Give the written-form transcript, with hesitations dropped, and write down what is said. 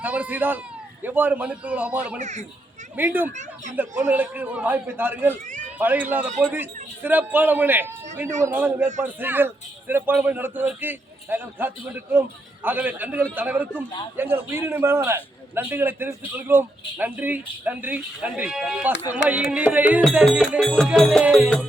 தவறு செய்தால் எவ்வாறு மன்னிப்பீர்களோ அவ்வாறு மன்னித்து மீண்டும் இந்த குழந்தைகளுக்கு ஒரு வாய்ப்பை தாருங்கள். மழை இல்லாத போது சிறப்பான முறையிலே மீண்டும் ஒரு நாடகம் ஏற்பாடு செய்யுங்கள். சிறப்பான முறை நடத்துவதற்கு நாங்கள் காத்துக் கொண்டிருக்கிறோம். ஆகவே கண்டுகளித்த அனைவருக்கும் எங்கள் உயிரினும் மேலான நன்றிகளை தெரிவித்துக் கொள்கிறோம். நன்றி, நன்றி, நன்றி. பசுமை நிறைந்த நினைவுகளே.